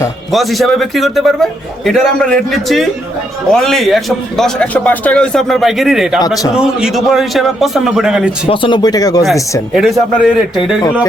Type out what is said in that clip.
গজ হিসাবে বিক্রি করতে পারবে। এটার আমরা রেট নিচ্ছি অনলি 110, 105 টাকা হচ্ছে আপনার পাইকারি রেট। আমরা শুধু ঈদ উপহার হিসেবে 95 টাকা নিচ্ছি। 95 টাকা গজ দিচ্ছেন। এটা হচ্ছে আপনার এই রেটটা। এটা হলো।